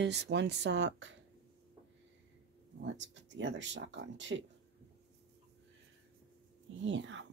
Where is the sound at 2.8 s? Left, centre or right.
Right.